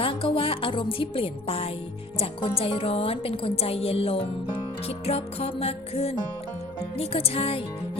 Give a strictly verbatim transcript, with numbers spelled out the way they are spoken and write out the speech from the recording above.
บ้างก็ว่าอารมณ์ที่เปลี่ยนไป จากคนใจร้อนเป็นคนใจเย็นลง คิดรอบคอบมากขึ้น นี่ก็ใช่